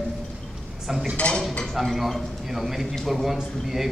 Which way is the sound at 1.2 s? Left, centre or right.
Left.